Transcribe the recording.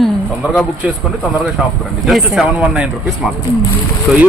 తొందరగా బుక్ చేసుకోండి, తొందరగా షాప్ రండి. Just ₹719 మాత్రం. సో ఈ